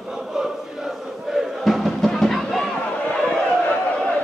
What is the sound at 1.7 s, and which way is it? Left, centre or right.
Music, centre.